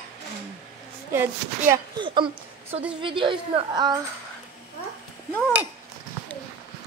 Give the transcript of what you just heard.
Yeah. So this video is not No.